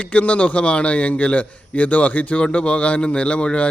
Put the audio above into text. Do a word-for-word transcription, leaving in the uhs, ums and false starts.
നുകമാണ് എങ്കിൽ ഇത് വഹിച്ചു കൊണ്ട് പോകാനും നിലമുഴാനും.